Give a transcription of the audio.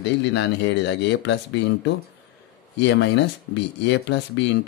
ಇಲ್ಲಿ ನಾನು ಹೇಳಿದಾಗೆ a plus b into a minus b, a plus b into.